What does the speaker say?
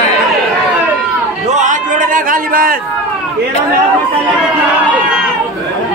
दो हाथ जोड़ना खाली बस। पैरों में हाथ मत डालना किसी।